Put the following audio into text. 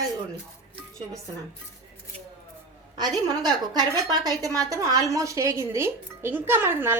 ఇదిగోండి చూపిస్తున్నాను. అది మునగాకు. కరివేపాకు అయితే మాత్రం ఆల్మోస్ట్ వేగింది. ఇంకా మనకు.